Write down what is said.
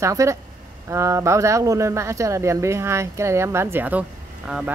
Sáng phết đấy. Báo giá luôn lên mã sẽ là đèn B2. Cái này thì em bán rẻ thôi. Bán.